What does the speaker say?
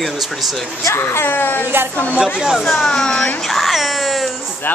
It was pretty sick. It was good. You gotta come to more shows. Yes.